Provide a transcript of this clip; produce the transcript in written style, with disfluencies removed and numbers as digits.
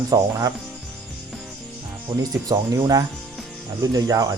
2นะครับ พวกนี้ 12 นิ้วนะ รุ่นยาวๆอาจ